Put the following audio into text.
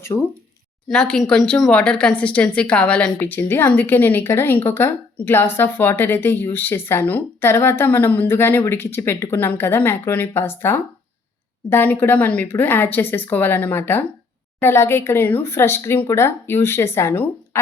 నాకు ఇంకొంచెం water consistency కావాలనిపించింది. అందుకే నేను ఇక్కడ ఇంకొక glass of water అయితే యూజ్ చేశాను. తర్వాత మనం ముందుగానే ఉడికించి పెట్టుకున్నాం కదా మ్యాక్రోనీ పాస్తా, దాన్ని కూడా మనం ఇప్పుడు యాడ్ చేసేసుకోవాలన్నమాట. అలాగే ఇక్కడ నేను ఫ్రెష్ క్రీమ్ కూడా యూజ్ చేశాను.